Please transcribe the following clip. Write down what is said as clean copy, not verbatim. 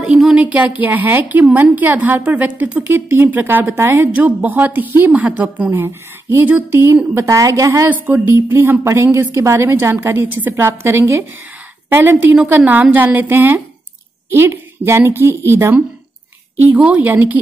इन्होंने क्या किया है कि मन के आधार पर व्यक्तित्व के तीन प्रकार बताए हैं जो बहुत ही महत्वपूर्ण हैं। ये जो तीन बताया गया है उसको डीपली हम पढ़ेंगे, उसके बारे में जानकारी अच्छे से प्राप्त करेंगे। पहले हम तीनों का नाम जान लेते हैं। इड यानी कि इदम, ईगो यानी कि